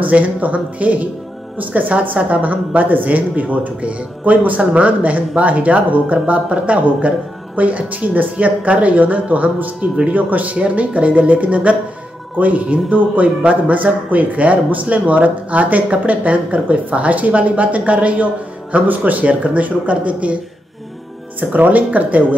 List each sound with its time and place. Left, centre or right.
0.1 s speech: right
21.4 s speech: right